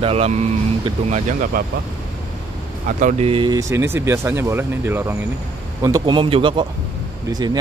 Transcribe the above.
Dalam gedung aja nggak apa-apa. Atau di sini sih biasanya boleh nih di lorong ini. Untuk umum juga kok. Di sini.